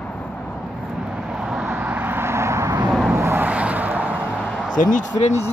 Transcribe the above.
Senin hiç fren izi